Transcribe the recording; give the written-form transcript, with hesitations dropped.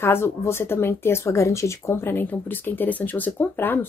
Caso você também tenha a sua garantia de compra, né? Então, por isso que é interessante você comprar no